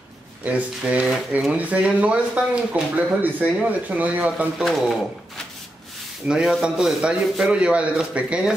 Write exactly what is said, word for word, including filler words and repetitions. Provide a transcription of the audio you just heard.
Este, en un diseño no es tan complejo el diseño, de hecho no lleva tanto, no lleva tanto detalle, pero lleva letras pequeñas.